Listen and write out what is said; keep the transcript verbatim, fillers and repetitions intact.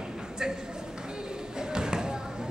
Sì.